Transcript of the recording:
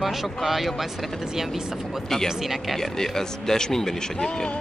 Sokkal jobban szereted az ilyen visszafogottabb színeket. Igen, de sminkben is egyébként.